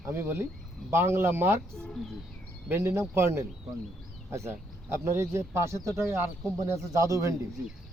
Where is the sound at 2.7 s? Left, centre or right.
Right.